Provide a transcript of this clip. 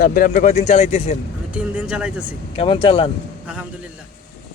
সাব্বির, আপনি কয়দিন চালাইতেছেন? আমি 3 দিন চালাইতেছি। কেমন চালান? আলহামদুলিল্লাহ।